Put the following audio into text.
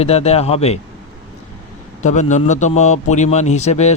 দেওয়া হবে। তবে ন্যূনতম পরিমাণ হিসেবে।